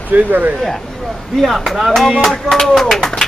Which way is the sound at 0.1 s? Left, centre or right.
Right.